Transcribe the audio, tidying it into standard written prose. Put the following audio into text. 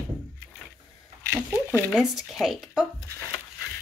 I think we missed cake. Oh.